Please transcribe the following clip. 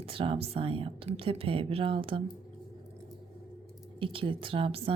Trabzan yaptım. Tepeye bir aldım. İkili trabzan.